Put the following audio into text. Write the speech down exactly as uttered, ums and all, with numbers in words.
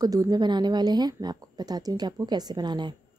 को दूध में बनाने वाले हैं। मैं आपको बताती हूँ कि आपको कैसे बनाना है।